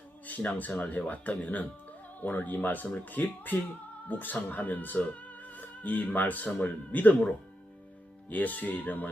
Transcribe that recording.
신앙생활을 해왔다면은 오늘 이 말씀을 깊이 묵상하면서 이 말씀을 믿음으로 예수의 이름을.